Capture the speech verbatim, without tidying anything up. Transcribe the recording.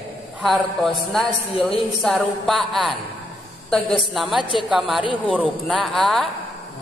Hartosna silih sarupaan. Teges nama ceuk kamari hurufna A.